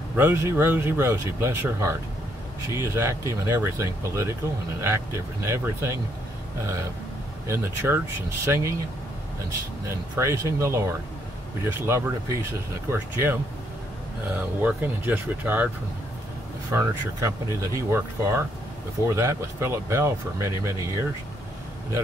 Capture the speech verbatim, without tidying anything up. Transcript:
Rosie, Rosie, Rosie, bless her heart. She is active in everything political and active in everything uh, in the church and singing and, and praising the Lord. We just love her to pieces. And of course, Jim, uh, working and just retired from the furniture company that he worked for. Before that, with Philip Bell for many, many years.